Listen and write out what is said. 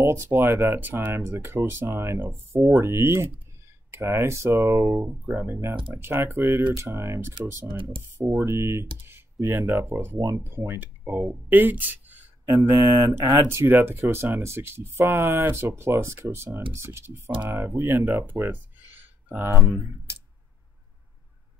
Multiply that times the cosine of 40. Okay, so grabbing that from my calculator times cosine of 40, we end up with 1.08. And then add to that the cosine of 65, so plus cosine of 65, we end up with